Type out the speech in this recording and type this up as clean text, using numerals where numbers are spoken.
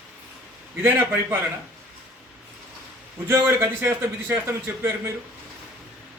ఇదైనా పరిపాలన? ఉద్యోగులకు అది చేస్తాం, ఇది చేస్తామని చెప్పారు మీరు.